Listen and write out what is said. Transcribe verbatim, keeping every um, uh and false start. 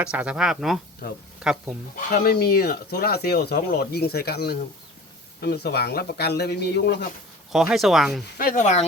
รักษาสภาพเนาะ ครับ ครับผม ถ้าไม่มีโซล่าร์เซลล์สองหลอดยิงใส่กันนะครับให้มันสว่างรับประกันเลยไม่มียุงแล้วครับ ขอให้สว่าง ให้สว่าง